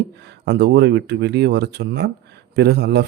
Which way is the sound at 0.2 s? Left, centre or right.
Right.